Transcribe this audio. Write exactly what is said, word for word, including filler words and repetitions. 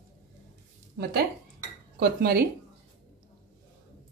ಮತ್ತು ಕೊತ್ತಂಬರಿ.